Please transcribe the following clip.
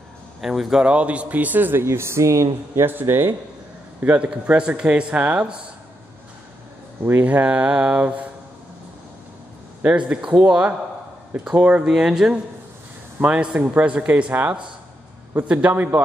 And we've got all these pieces that you've seen yesterday. We got the compressor case halves. We have, there's the core of the engine, minus the compressor case halves, with the dummy bar.